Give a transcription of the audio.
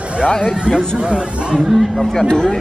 Ja, echt? Ja.